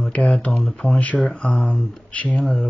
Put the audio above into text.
The guy done the Punisher and Shane.